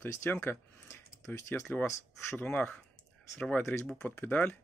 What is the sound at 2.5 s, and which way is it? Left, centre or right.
Speech, left.